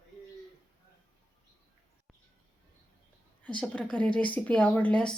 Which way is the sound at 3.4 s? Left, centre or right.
Centre.